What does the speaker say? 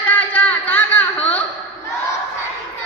राजा जागा हो.